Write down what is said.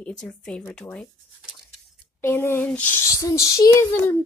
It's her favorite toy. And then since she is a